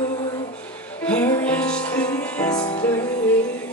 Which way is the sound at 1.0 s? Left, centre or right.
Centre.